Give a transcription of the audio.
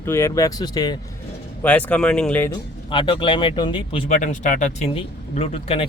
Two air bags, voice commanding లేదు. Auto climate ఉంది. Push button start వచ్చింది. Bluetooth connection.